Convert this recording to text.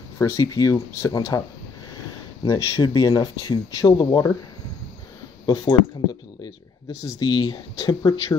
For a CPU sitting on top. And that should be enough to chill the water before it comes up to the laser. This is the Temperature.